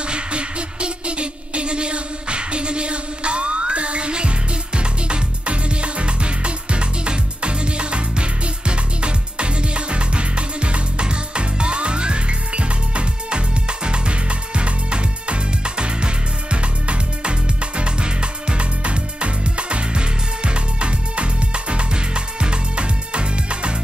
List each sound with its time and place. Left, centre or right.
0.0 s music: right